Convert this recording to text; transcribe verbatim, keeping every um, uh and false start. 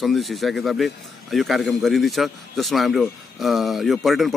सन्देश हिसाब किताबले यो कार्यक्रम गरिँदैछ, जसमा हाम्रो यो पर्यटन।